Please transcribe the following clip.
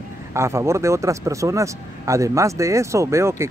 a favor de otras personas. Además de eso, veo que